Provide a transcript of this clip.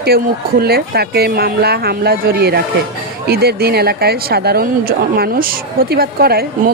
কেউ মুখ খুললে তাকে মামলা হামলা জড়িয়ে রাখে। ঈদের দিন এলাকায় সাধারণ মানুষ প্রতিবাদ করায়।